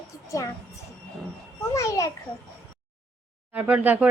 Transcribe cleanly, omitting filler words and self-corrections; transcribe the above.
তারপর দেখো।